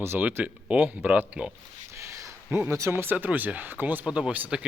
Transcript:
Залити обратно. Ну, на цьому все, друзі. Кому сподобався такий